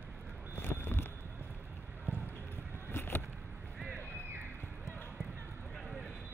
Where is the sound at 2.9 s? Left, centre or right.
Left.